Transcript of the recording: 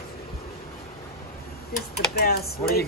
This is the best. What are you